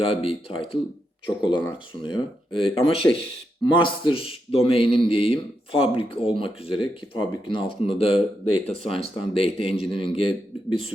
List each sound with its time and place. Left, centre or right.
0.0 s a man's voice: left